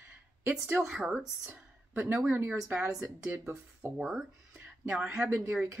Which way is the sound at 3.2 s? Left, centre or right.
Right.